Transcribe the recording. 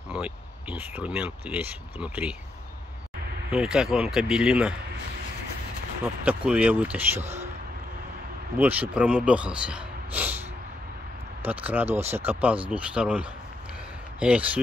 Мой инструмент весь внутри. Ну и как вам кабелина? Вот такую я вытащил. Больше промудохался. Подкрадывался, копал с двух сторон. Я их